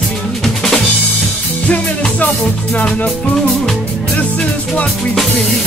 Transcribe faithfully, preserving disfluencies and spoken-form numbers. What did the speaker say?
Too many cell phones, not enough food. This is what we see.